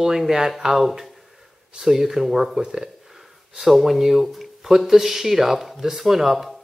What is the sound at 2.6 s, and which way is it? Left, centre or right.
Speech, right.